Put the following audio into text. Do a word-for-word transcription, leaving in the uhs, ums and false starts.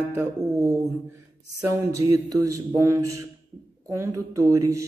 O ouro são ditos bons condutores.